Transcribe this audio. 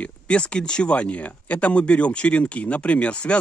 Без кильчевания. Это мы берем черенки, например, связываем.